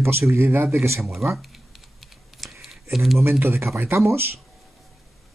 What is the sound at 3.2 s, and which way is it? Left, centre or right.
Speech, right.